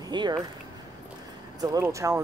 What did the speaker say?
Here, it's a little challenging.